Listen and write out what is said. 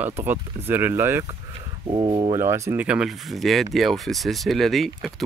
اضغط زر ال like، ولو عايزين نكمل في الفيديوهات دي أو في السلسلة دي اكتبوا.